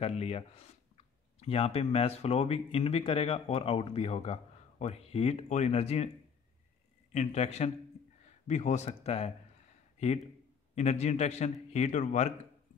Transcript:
कर लिया। यहाँ पे मास फ्लो भी इन भी करेगा और आउट भी होगा, और हीट और एनर्जी इंटरेक्शन भी हो सकता है। Heat energy interaction, heat और वर्क।